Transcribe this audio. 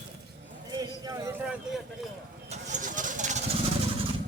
30 રૂપિયા.